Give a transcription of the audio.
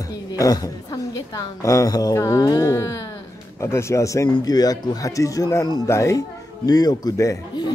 きです。サムゲタン。お。私は1980年代ニューヨークで。